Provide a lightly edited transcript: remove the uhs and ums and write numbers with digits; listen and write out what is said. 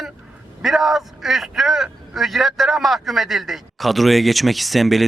Biraz üstü ücretlere mahkum edildik. Kadroya geçmek isteyen belediye